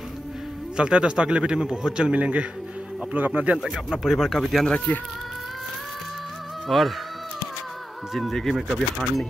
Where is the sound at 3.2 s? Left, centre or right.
Right.